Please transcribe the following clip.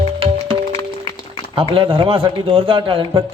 आपल्या धर्मासाठी जोरदार टाळ्या.